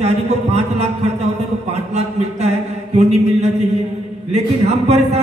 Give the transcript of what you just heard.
को 5 लाख खर्चा होता है तो 5 लाख मिलता है, क्यों नहीं मिलना चाहिए? लेकिन हम परेशान।